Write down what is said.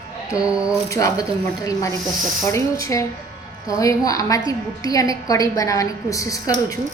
તો જો આ બધું મટીરિયલ મારી પાસે પડ્યું છે, તો હવે હું આમાંથી બુટ્ટી અને કડી બનાવવાની કોશિશ કરું છું.